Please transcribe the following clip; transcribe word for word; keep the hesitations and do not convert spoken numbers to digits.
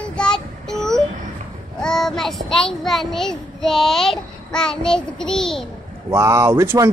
Got two uh, Mustangs. One is red, one is green. Wow, which one?